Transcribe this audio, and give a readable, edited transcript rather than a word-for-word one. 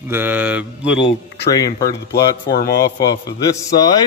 The little tray and part of the platform off of this side.